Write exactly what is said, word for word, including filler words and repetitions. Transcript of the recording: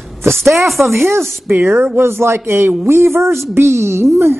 The staff of his spear was like a weaver's beam.